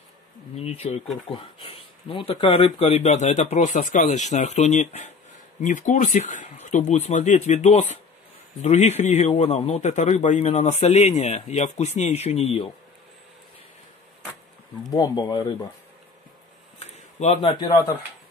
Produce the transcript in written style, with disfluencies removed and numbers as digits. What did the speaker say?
Ну ничего, икорку. Ну, такая рыбка, ребята, это просто сказочная. Кто не в курсе, кто будет смотреть видос с других регионов, но вот эта рыба именно на соление, я вкуснее еще не ел. Бомбовая рыба. Ладно, оператор.